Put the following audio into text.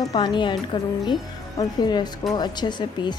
पानी ऐड करूँगी और फिर इसको अच्छे से पीस।